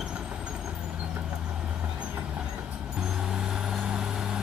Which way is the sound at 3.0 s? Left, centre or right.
Centre.